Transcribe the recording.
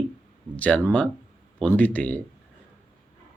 జన్మ పొందితే.